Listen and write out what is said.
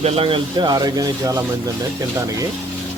బెల్లం కలిపితే ఆరోగ్యానికి చాలా మంచిదండి తినడానికి.